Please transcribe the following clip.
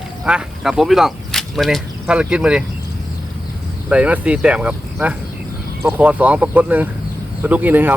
อ่ะครับผมพี่น้องมื้อนี้ภารกิจมื้อนี้ ได้มา4แต้มครับนะ ปลาคอ2ปลากด1ปลาดุกอีก1ครับ